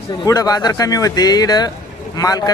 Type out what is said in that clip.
पुढं बाजार कमी होते, इकडं माल.